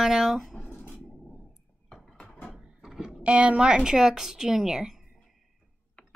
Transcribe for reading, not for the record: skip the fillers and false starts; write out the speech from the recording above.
And Martin Truex Jr.